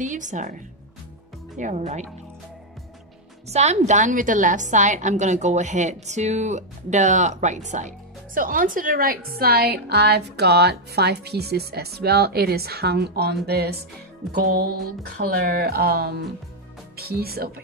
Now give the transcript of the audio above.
Leaves are, they're all right. So I'm done with the left side. I'm gonna go ahead to the right side. So onto the right side, I've got 5 pieces as well. It is hung on this gold color piece over